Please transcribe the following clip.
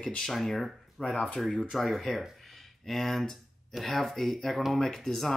It shinier right after you dry your hair. And it have a ergonomic design.